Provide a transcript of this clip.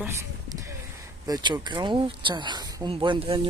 De hecho, creo un buen de años.